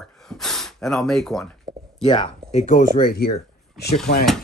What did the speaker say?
And I'll make one. Yeah, it goes right here. Shaklank.